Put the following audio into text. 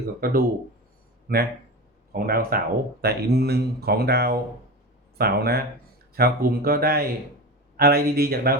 กับกระดูก นะ ของดาวเสาร์แต่อีกมุมหนึ่งของดาว เสาร์นะ ชาวกุมก็ได้ อะไรดีๆจากดาว